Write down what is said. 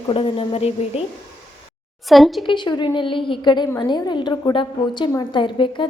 ಕೊಡೋದನ್ನು ಮರಿಬೇಡಿ. ಸಂಚಿಕೆ ಶುರುವಿನಲ್ಲಿ ಈ ಕಡೆ ಮನೆಯವರೆಲ್ಲರೂ ಕೂಡ ಪೂಜೆ ಮಾಡ್ತಾ ಇರಬೇಕಾದ್ರೆ.